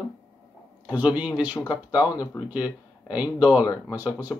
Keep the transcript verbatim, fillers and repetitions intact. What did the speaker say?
Resolvi investir um capital, né? Porque é em dólar, mas só que você